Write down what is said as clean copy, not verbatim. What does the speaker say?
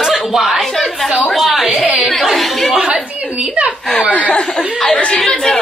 Why? It's so Why? Big. Like, what do you need that for? I don't even know.